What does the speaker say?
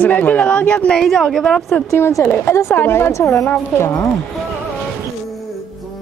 मेरे को लगा कि आप नहीं जाओगे, पर आप सच्ची में चले गए। अच्छा सारी बात छोड़ो ना आप। क्या?